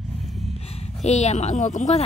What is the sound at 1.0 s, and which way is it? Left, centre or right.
Speech, left.